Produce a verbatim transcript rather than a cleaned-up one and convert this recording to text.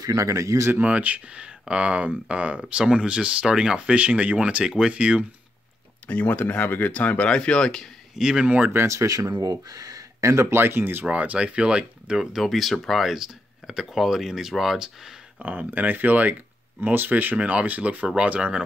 You're not gonna use it much. Um, uh, someone who's just starting out fishing that you wanna take with you and you want them to have a good time. But I feel like even more advanced fishermen will end up liking these rods. I feel like they'll, they'll be surprised at the quality in these rods. Um, and I feel like most fishermen obviously look for rods that aren't gonna